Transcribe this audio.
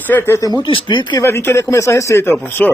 Certeza, tem muito inscrito que vai vir querer comer essa receita, professor.